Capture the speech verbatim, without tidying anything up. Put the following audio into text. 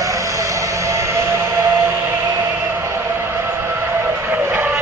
(no speech)